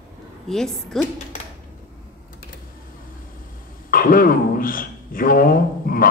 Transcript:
Yes, good. Close your mouth.